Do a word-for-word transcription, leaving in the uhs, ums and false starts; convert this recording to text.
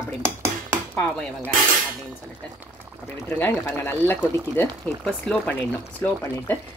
அப்படி பாவம் இவங்க அப்படின்னு சொல்லிட்டு அப்படி விட்டுருங்க. இங்கே பாருங்கள், நல்லா கொதிக்குது. இப்போ ஸ்லோ பண்ணிடணும். ஸ்லோ பண்ணிவிட்டு.